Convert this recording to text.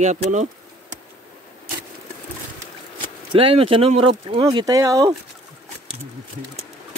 Gyapon oh. Lain man siya no, murag oh gitaya oh.